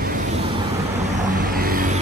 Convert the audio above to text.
(no speech)